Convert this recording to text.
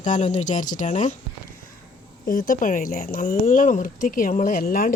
കാലം വിചാരിച്ചിട്ടാണ്. ഈത്തപ്പഴമില്ലേ, നല്ലോണം വൃത്തിക്ക് നമ്മൾ എല്ലാണ്ട്.